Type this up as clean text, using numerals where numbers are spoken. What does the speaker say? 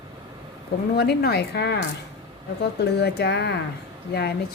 ผงนัวนิดหน่อยค่ะ แล้วก็เกลือจ้า ยายไม่